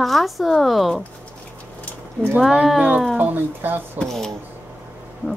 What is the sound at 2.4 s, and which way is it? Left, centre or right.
Speech, centre.